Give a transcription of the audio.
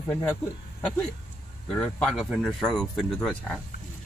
分支还贵，还贵，比如说8个分支、12个分支多少钱？